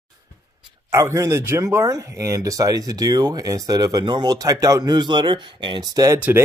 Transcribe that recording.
Out here in the gym barn, and decided to do, instead of a normal typed out newsletter, instead today